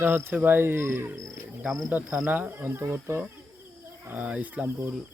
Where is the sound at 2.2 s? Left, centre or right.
Right.